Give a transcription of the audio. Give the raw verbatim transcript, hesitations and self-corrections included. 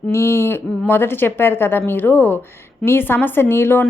నీ మొదట చెప్పారు కదా మీరు, నీ సమస్య నీలో.